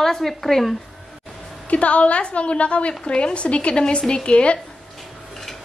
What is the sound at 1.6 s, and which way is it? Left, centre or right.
A woman's voice, left.